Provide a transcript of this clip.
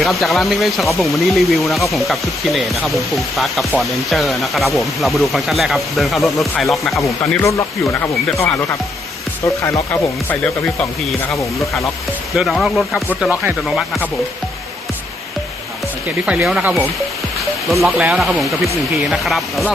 ครับจากร้านมิกเล่ช็อปผมวันนี้รีวิวนะครับผมกับชุด keyless นะครับผมปุ่มสตาร์ทกับ Ford Ranger นะครับผมเรามาดูฟังก์ชันแรกครับเดินเข้ารถรถคลายล็อกนะครับผมตอนนี้รถล็อกอยู่นะครับผมเดินเข้าหารถครับ รถคลายล็อกครับผมไฟเลี้ยวกระพริบสองทีนะครับผมรถคลายล็อกเดินออกนอกรถครับรถจะล็อกให้อัตโนมัตินะครับผม ครับสังเกตที่ไฟเลี้ยวนะครับผม รถล็อกแล้วนะครับผมกระพริบหนึ่งทีนะครับแล้วเรา